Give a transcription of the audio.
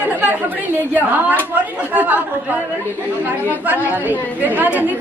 हबड़ी ले गया।